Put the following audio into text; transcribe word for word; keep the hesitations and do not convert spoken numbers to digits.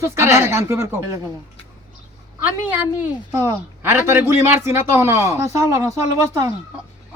আরে গান কইবার কও। আমি আমি। আরে তোরে গুলি মারছি না তখন। চাউল না, চাউল বস্তা না।